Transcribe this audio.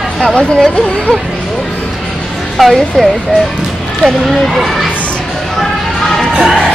That wasn't it? Oh, you're serious, right? 7 minutes.